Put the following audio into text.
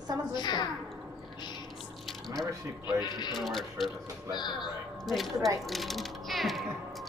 Someone's whispering. Whenever she plays, she's gonna wear a shirt that says left and right. Left to right.